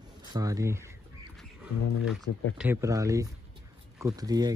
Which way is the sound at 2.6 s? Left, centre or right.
Centre.